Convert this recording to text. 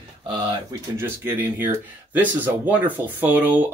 If we can just get in here. This is a wonderful photo.